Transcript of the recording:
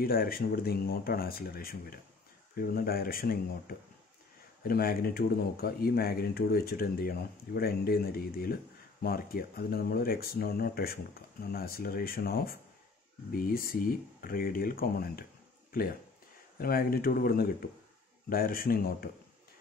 ഈ ഡയറക്ഷൻ ഇവിടുന്ന് ഇങ്ങോട്ടാണ് ആക്സിലറേഷൻ വരിക. അപ്പോൾ ഇവിടുന്ന് ഡയറക്ഷൻ ഇങ്ങോട്ട്. അതിന് മാഗ്നിറ്റ്യൂഡ് നോക്കുക. ഈ മാഗ്നിറ്റ്യൂഡ് വെച്ചിട്ട് എന്ത് ചെയ്യണം? ഇവിടെ എൻഡ് ചെയ്യുന്ന രീതിയിൽ മാർക്ക് ചെയ്യുക. അതിന് നമ്മളൊരു X not notation കൊടുക്കുക. എന്നാണ് acceleration of BC radial component. Clear? അതിന് മാഗ്നിറ്റ്യൂഡ് ഇവിടുന്ന് കിട്ടും, ഡയറക്ഷൻ ഇങ്ങോട്ട്.